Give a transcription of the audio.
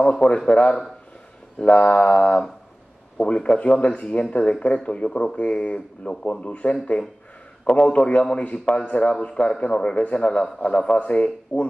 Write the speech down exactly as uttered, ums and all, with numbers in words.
Estamos por esperar la publicación del siguiente decreto. Yo creo que lo conducente como autoridad municipal será buscar que nos regresen a la, a la fase uno.